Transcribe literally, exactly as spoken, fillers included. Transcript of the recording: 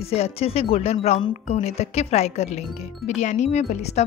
इसे अच्छे से गोल्डन ब्राउन होने तक के फ्राई कर लेंगे। बिरयानी में बलिस्ता।